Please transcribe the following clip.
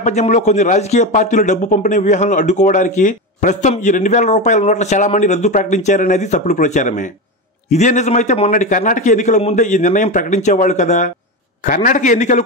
నేపథ్యంలో కొన్ని రాజకీయ పార్టీలు డబ్బు పంపిణీ వ్యూహాలను అడ్డుకోవడానికి ప్రస్తుతం ఈ 2000 రూపాయల నోట్ల చలామణి రద్దు ప్రకటించారనేది తప్పుడు ప్రచారమే. ఇదే నిజమైతే మొన్నటి కర్ణాటక ఎన్నికల ముందే ఈ నిర్ణయం ప్రకటించేవాళ్లు కదా. కర్ణాటక ఎన్నికలు.